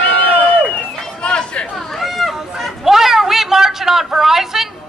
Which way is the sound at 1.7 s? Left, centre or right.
Centre.